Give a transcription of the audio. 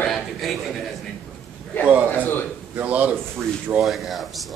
Interactive, anything that has an input. Yeah, Well, absolutely. There are a lot of free drawing apps.